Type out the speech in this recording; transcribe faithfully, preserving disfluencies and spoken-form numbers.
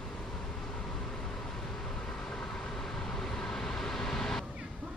(no speech)